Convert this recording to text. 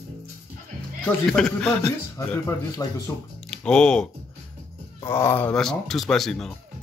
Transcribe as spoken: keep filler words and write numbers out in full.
Because if I prepare this, I prepare this like a soup. Oh. Ah, that's No? too spicy now.